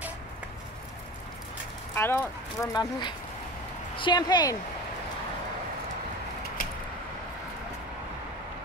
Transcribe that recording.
I don't remember. Champagne.